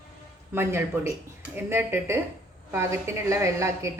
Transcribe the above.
മഞ്ഞൾപ്പൊടി എന്നിട്ടിട്ട് പാകത്തിനുള്ള വെള്ളമാക്കിയിട്ട്.